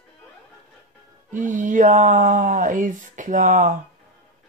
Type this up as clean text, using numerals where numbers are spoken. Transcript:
Ja, ist klar.